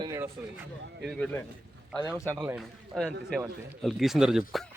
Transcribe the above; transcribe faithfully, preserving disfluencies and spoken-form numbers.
Line వస్తుంది. ఇది bed line, అదేమో సెంటర్ లైన్, అది అంతే, సేమ్ అంతే. వాళ్ళు గీసిన తర్వాత చెప్పుకో.